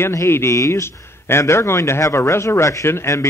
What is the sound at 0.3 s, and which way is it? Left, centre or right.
A man's voice, left.